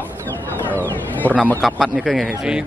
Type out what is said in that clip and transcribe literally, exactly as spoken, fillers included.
Uh, Purnama Kapat nika nggih.